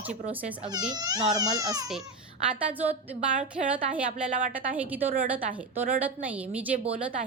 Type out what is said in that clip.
Process अगदी normal असते. आता जो बाळ खेळत आहे, आपल्याला वाटत आहे की तो रडत आहे, तो रडत नाही आहे. मी जे बोलत आहे.